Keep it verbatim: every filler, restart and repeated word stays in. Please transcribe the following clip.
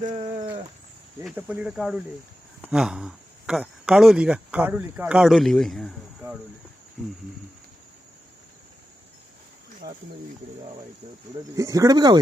हे तर पलीकडे काढुले. हां हां का काळोली का का- काडोली, काडोली. काडोली होय हां. काडोली. हम्म, हम्म. आतमध्ये इकडे गाव आहे इथं, पुढे बी. इ- इकडे बी गाव आहे.